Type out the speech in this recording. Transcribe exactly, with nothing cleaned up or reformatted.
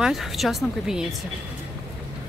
В частном кабинете.